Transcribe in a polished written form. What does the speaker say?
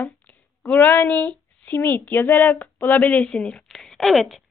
Granny Smith yazarak bulabilirsiniz. Evet.